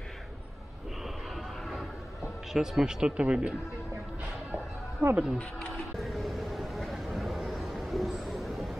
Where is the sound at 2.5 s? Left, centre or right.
Centre.